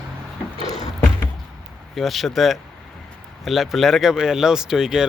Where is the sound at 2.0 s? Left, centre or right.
Centre.